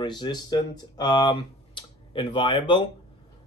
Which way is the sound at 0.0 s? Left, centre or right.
Centre.